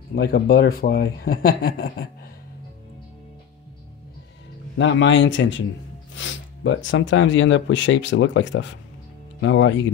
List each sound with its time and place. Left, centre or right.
0.1 s speech: left
4.7 s speech: left